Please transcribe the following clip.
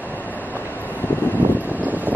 (no speech)